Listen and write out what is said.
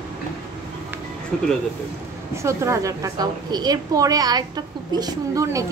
70,000 টাকা। 70,000 টাকা, ওকে। এরপরে আরেকটা খুবই সুন্দর নেকলেস।